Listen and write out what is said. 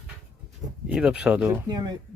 I do przodu. Wytniemy.